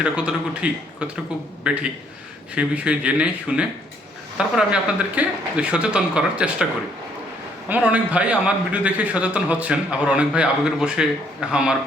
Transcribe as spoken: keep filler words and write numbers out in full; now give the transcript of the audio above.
সেটা কতটুকু ঠিক, কতটুকু বেঠিক, সেই বিষয়ে জেনে শুনে তারপর আমি আপনাদেরকে সচেতন করার চেষ্টা করি। আমার অনেক ভাই আমার ভিডিও দেখে সচেতন হচ্ছেন, আবার অনেক ভাই আবেগের বসে আমার।